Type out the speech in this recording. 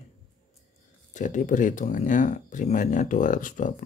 Jadi perhitungannya primernya 220